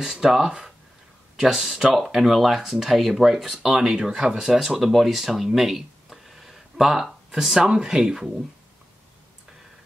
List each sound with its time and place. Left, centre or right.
0.0 s speech: centre